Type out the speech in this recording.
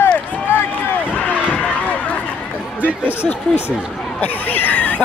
It's just preseason.